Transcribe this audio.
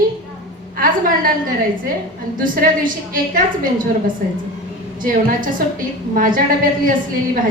आज भांडण करायचे आणि दुसऱ्या दिवशी एकाच बेंचवर बसायचे. जेवणाच्या सुट्टीत माझ्या डब्यातली असलेली भाजी.